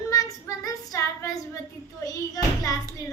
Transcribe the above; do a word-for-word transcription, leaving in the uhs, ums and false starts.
Marks ಬಂದರೆ star price ಬರ್ತಿತ್ತು. ಈಗ ಕ್ಲಾಸ್ ಲೀಡರ್.